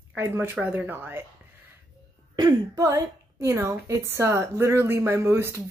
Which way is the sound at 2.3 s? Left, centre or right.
Right.